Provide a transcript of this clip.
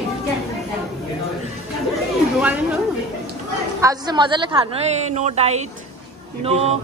आज चाहिँ मजाले खानु है, no diet, no.